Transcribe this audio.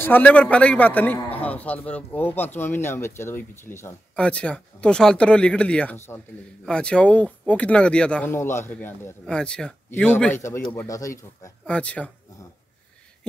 साल भर पहले की बात है नहीं? हाँ, साल भर वो 5वां महीने में बेचा था भाई पिछले साल। अच्छा, तो साल तर लिख लिया। साल तो लिख लिया। अच्छा, वो कितना का दिया था? वो 9 लाख रुपया दिया था। अच्छा, यू भी भाई था भाई, वो बड़ा था, ये छोटा है। अच्छा। हाँ।